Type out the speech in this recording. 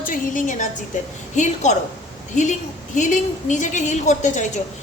Healing এনার্জিতে, hill করো, healing, healing, নিজেকে hill করতে চাইছো।